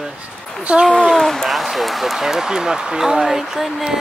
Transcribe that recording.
This tree is massive. The canopy must be like Oh my goodness.